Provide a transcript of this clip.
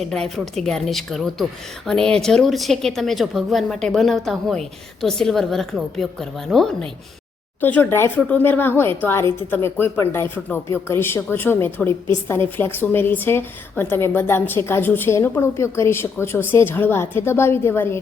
ડ્રાયફ્રૂટથી garnish કરો તો. અને જરૂર છે કે તમે જો ભગવાન માટે બનાવતા હોય તો સિલ્વર વરખનો ઉપયોગ કરવાનો નહીં. તો જો ડ્રાયફ્રૂટ ઉમેરવા હોય તો આ રીતે તમે કોઈ પણ ડ્રાયફ્રૂટનો ઉપયોગ કરી શકો છો. મેં થોડી પિસ્તાની ફ્લેક્સ ઉમેરી છે અને તમે બદામ છે, કાજુ છે, એનો પણ ઉપયોગ કરી શકો છો. સેજ હળવા હાથે દબાવી દેવાની.